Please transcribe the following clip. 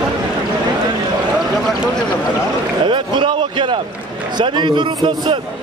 Evet, bravo Kerem. Sen iyi durumdasın.